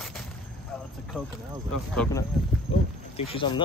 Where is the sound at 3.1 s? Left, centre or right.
Centre.